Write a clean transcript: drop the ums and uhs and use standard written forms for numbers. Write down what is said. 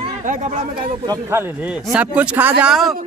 सब खा ले, सब कुछ खा जाओ।